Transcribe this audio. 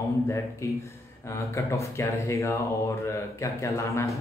That कि cut off क्या रहेगा और क्या क्या लाना है।